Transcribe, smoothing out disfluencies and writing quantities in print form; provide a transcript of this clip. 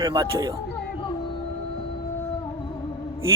맞춰요.